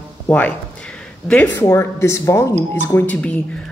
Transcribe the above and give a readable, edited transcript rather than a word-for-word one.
Y. Therefore, this volume is going to be